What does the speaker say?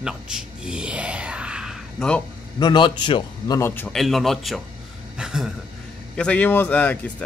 Notch. Yeah. No, no nocho, no nocho, el no nocho. ¿Qué seguimos? Ah, aquí está.